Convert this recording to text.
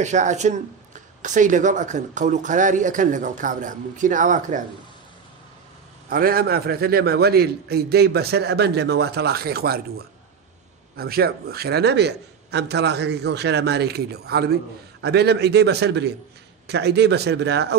ئەچن قسەی لەگەڵ ئەکەن، قەول و قەراری ئەکەن لەگەڵ کابرا، ممکنە ئاوا کرابێ. ئەڵێ ئەم ئافرەتە لێمە وەلی عیدەی بەسەر ئەبەن لەمەوە تەڵاقەکەی خواردووە. ئەمشە خێرا نابێ ئەم تەڵاقەکەی کەو خێرا مارەیکەی لەو حاڵبی ئەبێ لەم عیدەی بەسەر برێ، کە عیدەی بەسەر برا. ئەو.